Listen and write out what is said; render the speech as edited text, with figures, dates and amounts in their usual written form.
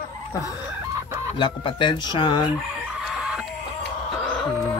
Lack of attention.